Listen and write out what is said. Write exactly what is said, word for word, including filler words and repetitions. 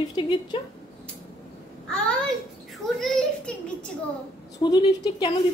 Lipstick দিচ্ছ? আমার শুধু লিপস্টিক দিচ্ছি গো। শুধু লিপস্টিক কেন?